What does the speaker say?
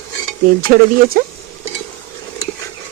তেল ছেড়ে দিয়েছে।